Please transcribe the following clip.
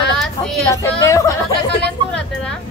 Ah, sí, eso, esa calentura te da.